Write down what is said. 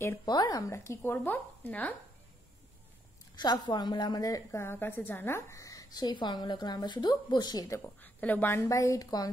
এরপর আমরা কি করব না, সব ফর্মুলা আমাদের কাছে জানা, সেই ফর্মুলাগুলো আমরা শুধু বসিয়ে দেবো। তাহলে 1/8।